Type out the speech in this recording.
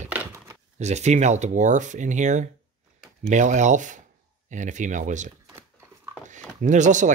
There's a female dwarf in here, male elf, and a female wizard. And there's also